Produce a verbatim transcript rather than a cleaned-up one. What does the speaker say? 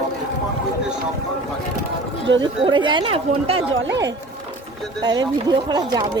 যদি পড়ে যায় না ফোনটা জলে, তাহলে ভিডিও করা যাবে।